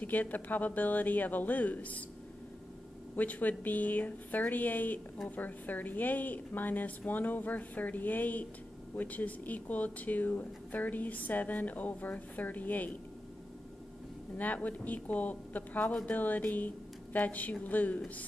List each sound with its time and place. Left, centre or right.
0.0 s speech: left
3.2 s a woman's voice: left
14.3 s a woman's voice: left